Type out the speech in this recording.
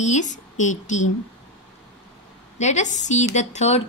Is 18. Let us see the third